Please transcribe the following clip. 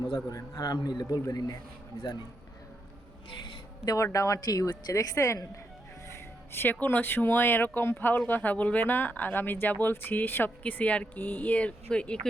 মজা করেন, আর আপনি বলবেনই না, আমি জানি। দেবরটা আমার ঠিক হচ্ছে, দেখছেন? সে কোনো সময় এরকম ফাউল কথা বলবে না। আর আমি যা বলছি সব কিছুই আর কি।